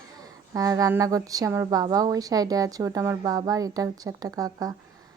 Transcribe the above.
আর রান্না করছে আমার বাবা, ওই সাইডে আছে, ওটা আমার বাবা, আর এটা হচ্ছে একটা কাকা।